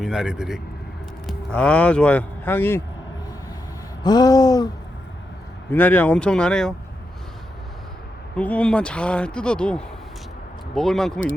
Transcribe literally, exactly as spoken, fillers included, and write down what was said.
미나리들이. 아, 좋아요. 향이, 아, 미나리 향 엄청나네요. 요 부분만 잘 뜯어도 먹을 만큼은.